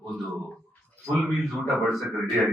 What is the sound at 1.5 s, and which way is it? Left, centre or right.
Speech, centre.